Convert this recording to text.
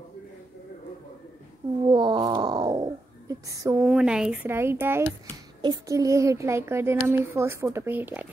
Wow, it's so nice, right guys? इसके लिए hit like कर देना, मेरी फर्स्ट फोटो पे हिट लाइक।